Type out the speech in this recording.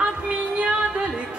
От меня далеко.